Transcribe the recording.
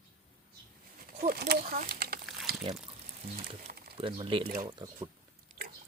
ขุดดูครับ เนี่ย เปื้อนมันเละแล้วแต่ขุด